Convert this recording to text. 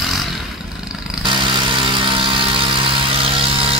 (no speech)